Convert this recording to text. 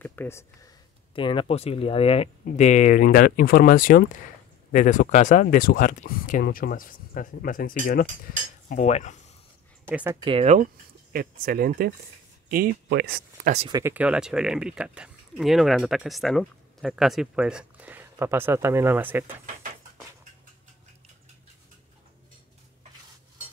Que pues tienen la posibilidad de brindar información desde su casa, de su jardín, que es mucho más sencillo, ¿no? Bueno, esta quedó excelente y pues así fue que quedó la Echeveria imbricata. Miren lo grandota que está, ¿no? Ya casi pues va a pasar también la maceta.